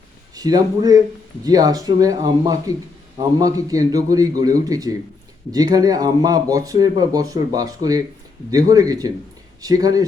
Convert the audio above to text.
শ্রীরামপুরে যে আশ্রমে আম্মাকে কেন্দ্র করেই গড়ে উঠেছে, যেখানে আম্মা বৎসরের পর বৎসর বাস করে দেহ রেখেছেন, সেখানে।